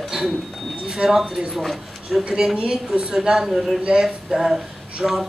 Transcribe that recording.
Différentes raisons. Je craignais que cela ne relève d'un genre.